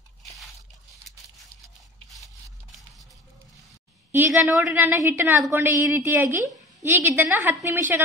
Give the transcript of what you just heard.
ಈಗ ನೋಡ್ರಿ, ನನ್ನ ಹಿಟ್ಟನ್ನು ಅದ್ಕೊಂಡೆ ಈ ರೀತಿಯಾಗಿ. ಈಗ ಇದನ್ನ 10 ನಿಮಿಷಗಳ.